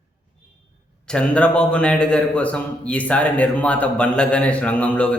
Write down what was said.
చంద్రబాబు నాయుడు గారి కోసం ఈసారి నిర్మాత బండ్ల గణేష్ రంగంలోకి.